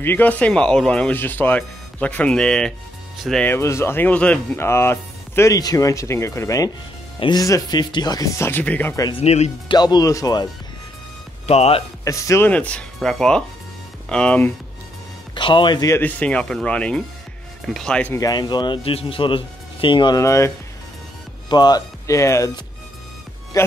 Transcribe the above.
If you guys see my old one, it was just like from there to there. It was, I think it was a 32 inch, I think it could have been. And this is a 50, like it's such a big upgrade. It's nearly double the size. But it's still in its wrapper. Can't wait to get this thing up and running and play some games on it, do some sort of thing, I don't know. But yeah,